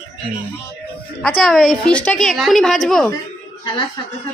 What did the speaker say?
আচ্ছা, এই ফিশটা কি এক্ষুনি ভাজবো? খেলার সাথে সাথে।